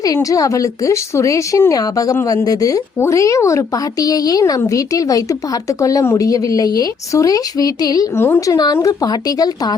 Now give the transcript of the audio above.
என்று அவளுக்கு சுரேஷின் ஞாபகம் வந்தது. ஒரே ஒரு பாட்டியையே நம் வீட்டில் வைத்து பார்த்து கொள்ள முடியவில்லையே. சுரேஷ் வீட்டில் 3-4 பாட்டிகள்.